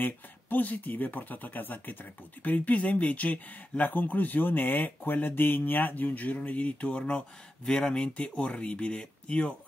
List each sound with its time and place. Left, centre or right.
0.0 s speech: left; by 8.1 s centre
8.2 s speech: left